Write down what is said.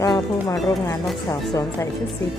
ก็ผู้มาร่วมงานต้องสวมใส่ชุดสี